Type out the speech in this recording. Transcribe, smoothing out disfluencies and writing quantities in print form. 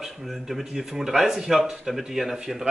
Oder in der Mitte hier 35 habt, damit ihr hier an der 34.